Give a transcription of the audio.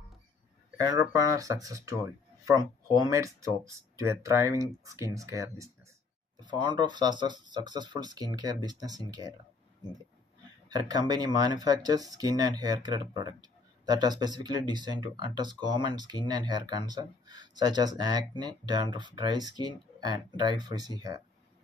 Entrepreneur success story from homemade soaps to a thriving skincare business. The founder of successful skincare business in Kerala, India. Her company manufactures skin and hair care products that are specifically designed to address common skin and hair concerns such as acne, dandruff, dry skin, and dry frizzy hair.